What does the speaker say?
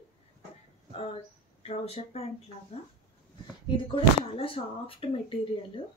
Trouser pant లాగా. ఇది కూడా చాలా సాఫ్ట్ మెటీరియల్.